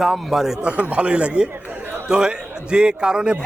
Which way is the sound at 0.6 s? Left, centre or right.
Right.